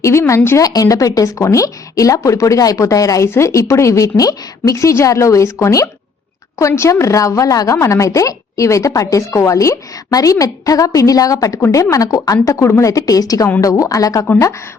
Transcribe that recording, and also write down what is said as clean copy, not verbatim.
ఇవి మంచిగా ఎండపెట్టేసుకొని ఇలా పొడి పొడిగా అయిపోతాయి రైస్. ఇప్పుడు వీటిని మిక్సీ జార్లో వేసుకొని కొంచెం రవ్వలాగా మనమైతే ఇవైతే పట్టేసుకోవాలి. మరి మెత్తగా పిండిలాగా పట్టుకుంటే మనకు అంత కుడుములు అయితే టేస్టీగా ఉండవు. అలా కాకుండా